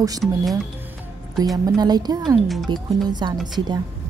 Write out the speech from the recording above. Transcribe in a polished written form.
गोथावसिन मोनो। गैयामोन नालायथो आं बेखौनो जानोसै दा।